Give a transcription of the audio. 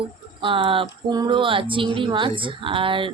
কুমড়ো আর চিংড়ি মাছ আর।